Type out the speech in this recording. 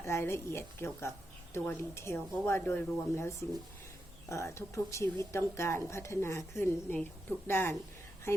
รายละเอียดเกี่ยวกับตัว detail เพราะว่าโดยรวมแล้วสิ่ง ทุกๆชีวิตต้องการพัฒนาขึ้นในทุกๆด้านให้